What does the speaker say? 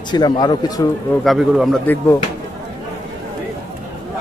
ছিলাম আরো কিছু গাভী গরু আমরা দেখব।